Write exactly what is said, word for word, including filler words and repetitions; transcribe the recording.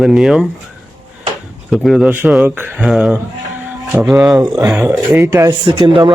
নিয়ম। তো প্রিয় দর্শক, হ্যাঁ, আপনারা এই টাইলস কিন্তু আমরা।